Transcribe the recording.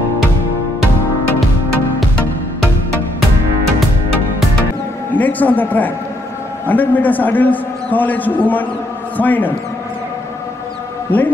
Next on the track, 100 meters adults college woman final. Lane